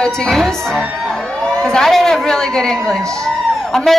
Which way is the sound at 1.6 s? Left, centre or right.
Centre.